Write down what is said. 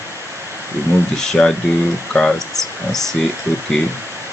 Remove the shadow cast and say okay.